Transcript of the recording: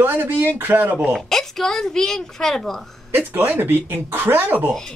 Going to be incredible. It's going to be incredible. It's going to be incredible.